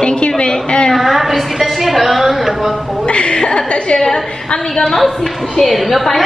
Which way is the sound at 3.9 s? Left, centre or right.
Centre.